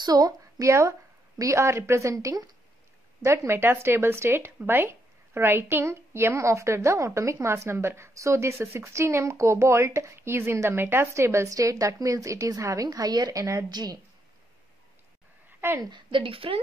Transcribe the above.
So we are representing that metastable state by writing M after the atomic mass number. So this 16M cobalt is in the metastable state, that means it is having higher energy. And the difference